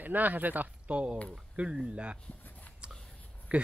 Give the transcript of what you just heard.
Näinhän se tahtoo olla, kyllä.